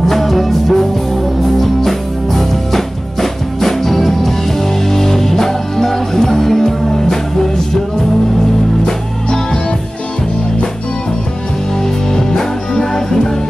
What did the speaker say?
Heaven's door. Knock, knock, knocking on heaven's door. Knock, knock, knocking.